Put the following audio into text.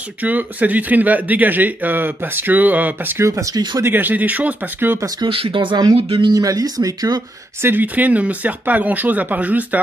Que cette vitrine va dégager parce qu'il faut dégager des choses, parce que je suis dans un mood de minimalisme et que cette vitrine ne me sert pas à grand chose à part juste.